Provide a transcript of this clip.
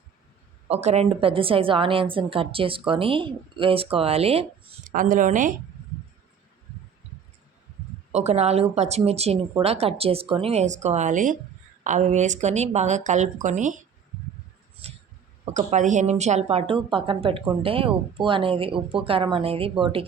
ఒక 2 పెద్ద సైజు ఆనియన్స్ని కట్ చేసుకొని వేసుకోవాలి. అందులోనే ఒక 4 పచ్చిమిర్చిని కూడా కట్ చేసుకొని వేసుకోవాలి. అవి వేసుకొని బాగా కలుపుకొని ఒక 15 నిమిషాల పాటు పక్కన పెట్టుకుంటే ఉప్పు కారం అనేది బోటికి.